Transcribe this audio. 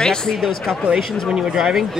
Exactly those calculations when you were driving?